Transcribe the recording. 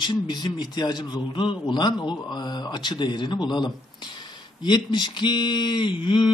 Için bizim ihtiyacımız olan o açı değerini bulalım. 72.